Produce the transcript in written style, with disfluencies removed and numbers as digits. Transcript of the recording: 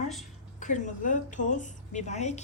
Kırmızı toz biber.